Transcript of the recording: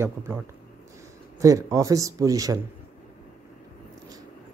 आपका प्लॉट। फिर office position.